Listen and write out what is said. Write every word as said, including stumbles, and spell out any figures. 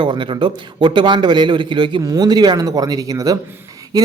കുറഞ്ഞിട്ടുണ്ട്. ഒട്ടുപാലിന്റെ വിലയിൽ ഒരു കിലോയ്ക്ക് മൂന്ന് രൂപയാണെന്ന് കുറഞ്ഞിരിക്കുന്നത്. ഇനി.